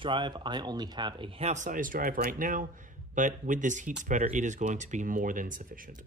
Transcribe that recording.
Drive. I only have a half-size drive right now, but with this heat spreader, it is going to be more than sufficient.